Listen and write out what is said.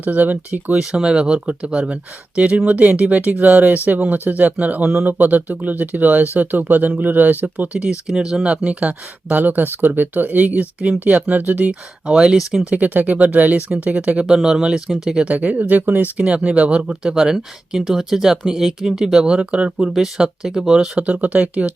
যাবেন ঠিক ওই সময় ব্যবহার করতে পারবেন। তো এটির মধ্যে অ্যান্টিবায়োটিক রয়েছে এবং হচ্ছে যে আপনার অন্যান্য পদার্থগুলো যেটি রয়েছে অর্থাৎ উপাদানগুলো রয়েছে প্রতিটি স্কিনের জন্য আপনি ভালো কাজ করবে। তো এই ক্রিমটি আপনার যদি অয়েলি স্কিন থেকে থাকে বা ড্রাই স্কিন থেকে থাকে বা নর্মাল স্কিন থেকে থাকে, যে কোনো স্কিনে আপনি ব্যবহার করতে পারেন। কিন্তু হচ্ছে যে আপনি এই ক্রিমটি ব্যবহার করার পূর্বে সবথেকে বড় সতর্কতা একটি।